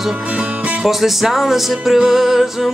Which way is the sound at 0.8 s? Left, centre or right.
Centre.